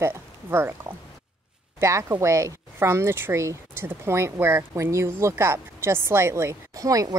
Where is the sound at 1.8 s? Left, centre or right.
Right.